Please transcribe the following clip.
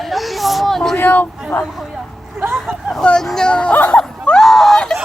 호야 오빠. 안녕.